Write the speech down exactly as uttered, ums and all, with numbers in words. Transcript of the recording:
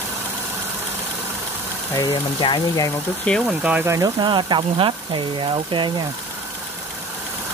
Thì mình chạy như vậy một chút xíu, mình coi coi nước nó trong hết thì ok nha.